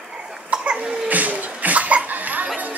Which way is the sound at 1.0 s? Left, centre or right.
Right.